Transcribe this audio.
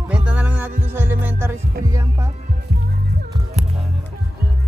Benta na lang natin ito sa elementary school yan, pa.